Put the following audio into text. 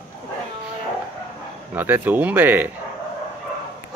No te tumbes.